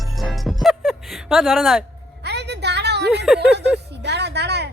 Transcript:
ধরে নাই। আরে দাঁড়া, অনেক বড় দস্যি, দাঁড়া দাঁড়া।